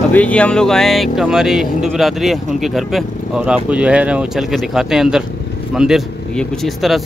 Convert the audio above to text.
अभी जी हम लोग आए हैं एक हमारी हिंदू बिरादरी है उनके घर पे, और आपको जो है ना वो चल के दिखाते हैं अंदर मंदिर। ये कुछ इस तरह से।